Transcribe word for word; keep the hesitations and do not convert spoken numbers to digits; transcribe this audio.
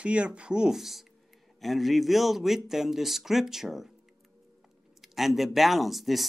Clear proofs and revealed with them the scripture and the balance, the